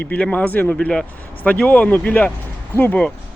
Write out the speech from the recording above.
Біля магазину, біля стадіону, біля клубу.